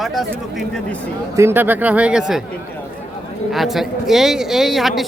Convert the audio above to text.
তিনটা বেকরা হয়ে গেছে। আচ্ছা, এই হাড্ডি।